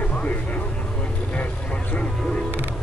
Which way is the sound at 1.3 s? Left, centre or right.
Left.